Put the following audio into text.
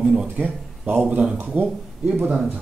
범위는 어떻게? 마오보다는 크고 1보다는 작고.